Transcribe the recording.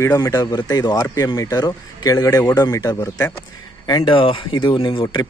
Speedometer ಬರುತ್ತೆ, ಇದು RPM metre, ಕೆಳಗಡೆ ಓಡೋಮೀಟರ್ ಬರುತ್ತೆ. ಆ್ಯಂಡ್ ಇದು ನೀವು ಟ್ರಿಪ್.